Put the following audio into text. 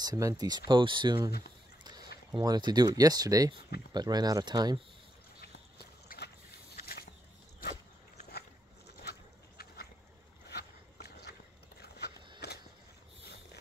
Cement these posts soon. I wanted to do it yesterday, but ran out of time.